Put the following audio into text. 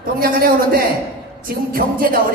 동냥하려고 그러는데 지금 경제가.